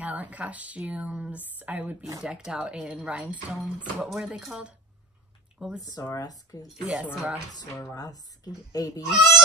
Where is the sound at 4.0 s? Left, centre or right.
Centre.